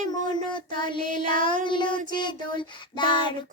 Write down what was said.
মনতলে লাগলো যে দোল, দ্বার।